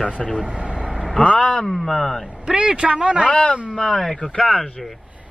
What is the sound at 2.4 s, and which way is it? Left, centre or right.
Speech, right.